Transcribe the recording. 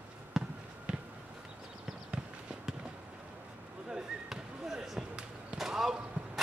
Out.